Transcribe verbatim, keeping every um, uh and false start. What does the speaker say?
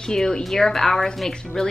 Year of Ours makes really